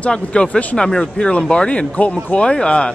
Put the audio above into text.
Talk with GoFISHn. I'm here with Peter Lombardi and Colt McCoy.